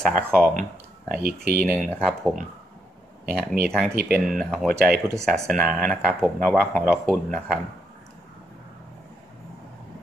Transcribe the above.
ษาขอมอีกทีหนึ่งนะครับผม นี่ฮะมีทั้งที่เป็นหัวใจพุทธศาสนานะครับผมนวหรคุณนะครับ